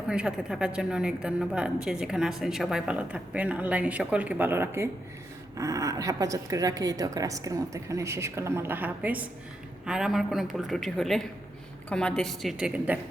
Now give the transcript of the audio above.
এখন সাথে থাকার জন্য অনেক ধন্যবাদ। যে যেখানে আছেন সবাই ভালো থাকবেন, আল্লাহ সকলকে ভালো রাখে আর হেফাজত করে রাখে। এই তো আজকের মতো এখানে শেষ করলাম। আল্লাহ হাফেজ। আর আমার কোনো ভুল ত্রুটি হলে ক্ষমা দৃষ্টিতে।